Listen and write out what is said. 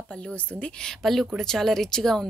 పళ్ళు వస్తుంది. పళ్ళు కూడా చాలా రిచ్గా ఉంది.